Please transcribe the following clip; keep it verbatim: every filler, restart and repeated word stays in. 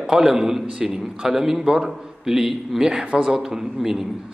Qalamun, sening qalaming bor. Li mihfazatun, mening.